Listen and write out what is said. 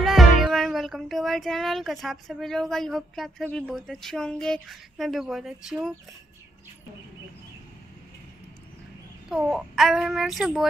Hello everyone, welcome to our channel. कैसे आप सभी लोग? I hope कि आप सभी बहुत अच्छे होंगे। मैं भी बहुत अच्छी हूँ। तो अब मेरे से बोल।